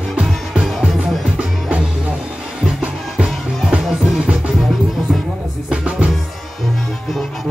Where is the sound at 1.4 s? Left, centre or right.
Right.